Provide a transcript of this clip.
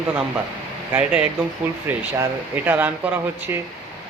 Number. গাড়িটা একদম full fresh. আর এটা রান করা হচ্ছে।